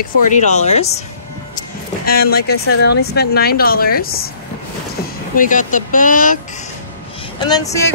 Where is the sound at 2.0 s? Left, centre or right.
Left.